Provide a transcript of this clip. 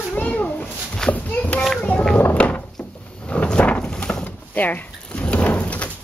There.